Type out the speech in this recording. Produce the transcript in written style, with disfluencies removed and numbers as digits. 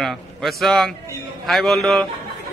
Wesong, hi bol do.